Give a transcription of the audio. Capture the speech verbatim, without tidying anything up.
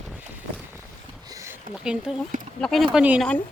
Laki nito, oh. Laki ng kanina, ano?